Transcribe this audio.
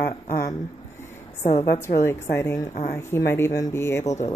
So that's really exciting. He might even be able to